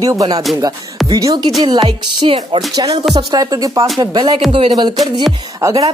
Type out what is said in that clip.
Video बना दूंगा। Video कीजिए लाइक, शेयर और चैनल को सब्सक्राइब करके पास में बेल आइकन को इनेबल कर दीजिए। अगर आप।